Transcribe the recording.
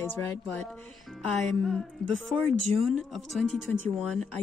Right? But I'm before June of 2021, I